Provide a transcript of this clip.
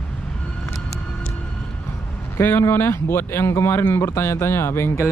Oke kawan-kawan ya, buat yang kemarin bertanya-tanya bengkel.